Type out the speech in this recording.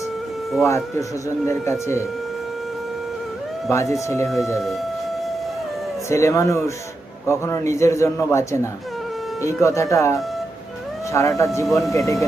ও আত্মীয় স্বজনদের কাছে বাজে ছেলে হয়ে যাবে। ছেলে মানুষ কখনো নিজের জন্য বাঁচে না, এই কথাটা সারাটা জীবন কেটে গেল।